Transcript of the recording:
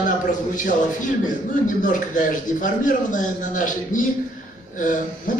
Она прозвучала в фильме, ну, немножко, конечно, деформированная на наши дни. Мы